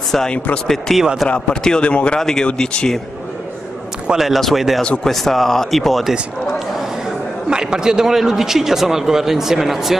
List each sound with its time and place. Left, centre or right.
0.9 s speech: centre
1.3 s a man's voice: centre
2.1 s speech: centre
4.1 s speech: centre
4.8 s speech: centre
5.1 s speech: centre
7.4 s a man's voice: centre